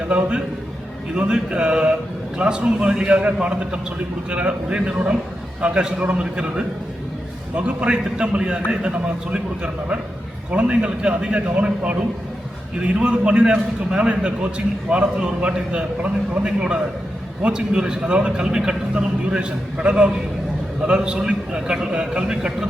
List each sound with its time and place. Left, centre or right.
0.1 s a man's voice: right